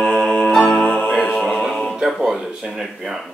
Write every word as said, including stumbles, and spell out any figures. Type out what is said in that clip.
E sono tutte cose, se nel piano.